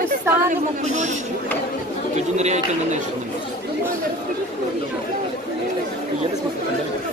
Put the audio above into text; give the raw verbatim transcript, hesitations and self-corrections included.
Станемо по-людськи. Тоді ниряйте на нижній. Є десь мікрофон?